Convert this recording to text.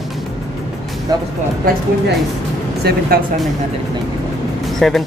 Tapos po, ang price po niya is 7,990 po.